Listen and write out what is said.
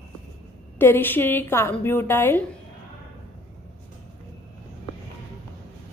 Tertiary butyl.